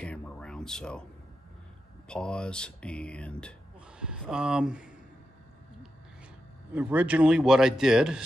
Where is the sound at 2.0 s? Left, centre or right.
Centre.